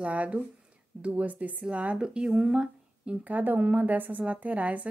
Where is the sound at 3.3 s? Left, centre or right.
Right.